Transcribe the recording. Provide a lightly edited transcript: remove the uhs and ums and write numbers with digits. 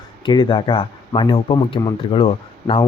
ಕೇಳಿದಾಗ ಮಾನ್ಯ ಉಪಮುಖ್ಯಮಂತ್ರಿಗಳು ನಾವು.